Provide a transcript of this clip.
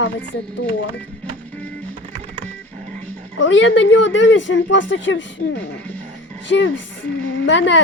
Нравится торт. Коли я на нього дивлюсь, він просто чимсь мене.